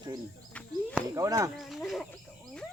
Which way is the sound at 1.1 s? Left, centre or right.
Centre.